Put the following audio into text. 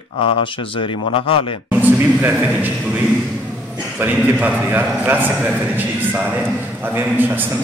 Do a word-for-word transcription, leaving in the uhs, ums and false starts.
A așezării monahale. Mulțumim Preafericitului Părinte Patriarh, grație Preafericirii sale, avem și Sfânta.